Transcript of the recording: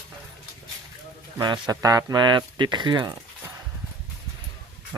มาสตาร์ท มาติดเครื่อง